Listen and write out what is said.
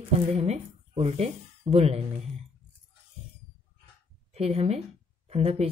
फंदे हमें उल्टे बुन लेने हैं। फिर हमें फंदा।